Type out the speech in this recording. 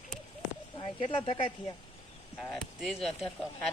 હા, કેટલા ધક્કા થયા? આ ત્રીજો ધક્કો.